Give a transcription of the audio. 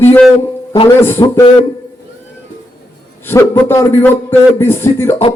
কালের স্রোতে সভ্যতার বিবর্তে বিস্মৃতির।